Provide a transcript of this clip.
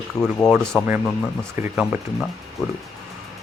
ഒരുപാട് സമയം നിന്ന് നിസ്കരിക്കാൻ പറ്റുന്ന ഒരു.